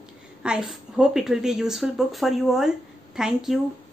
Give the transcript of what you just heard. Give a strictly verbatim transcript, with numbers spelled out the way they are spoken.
I hope it will be a useful book for you all. Thank you.